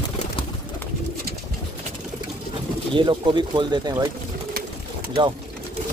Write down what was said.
ये लोग को भी खोल देते हैं भाई, जाओ।